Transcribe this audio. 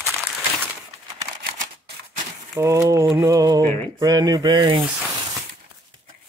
Oh no. Bearings. Brand new bearings.